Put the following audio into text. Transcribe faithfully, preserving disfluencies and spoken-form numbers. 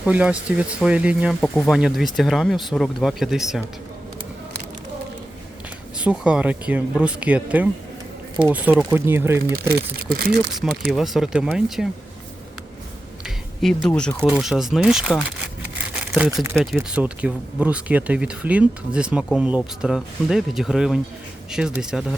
Хвилясті від своєї лінії, пакування двісті грамів, сорок два п'ятдесят. Сухарики, брускети по сорок одній гривні тридцять копійок, смаки в асортименті. І дуже хороша знижка тридцять п'ять відсотків брускети від Flint зі смаком лобстера дев'ять гривень шістдесят грамів.